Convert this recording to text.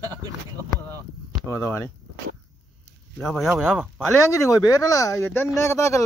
ඔහොම තමයි නේ. යාපා යාපා යාපා. ඵලයන් ඉතින් ඔය බේරලා දැන් නෑ කතා කරලා.